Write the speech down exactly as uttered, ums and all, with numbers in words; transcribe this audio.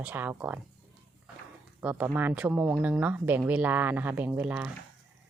เช้าก่อน ก็ประมาณชั่วโมงหนึ่งเนาะแบ่งเวลานะคะ แบ่งเวลา